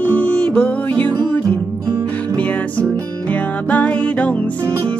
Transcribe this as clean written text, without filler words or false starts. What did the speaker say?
无尤人，命顺命歹拢是。